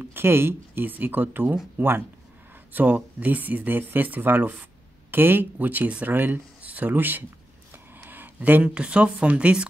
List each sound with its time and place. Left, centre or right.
0.0 s speech: right; by 9.7 s centre